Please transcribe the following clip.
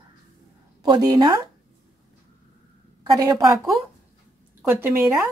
పుదీనా, కరివేపాకు, కొత్తిమీర.